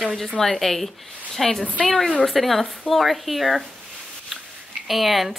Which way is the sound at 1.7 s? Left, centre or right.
Centre.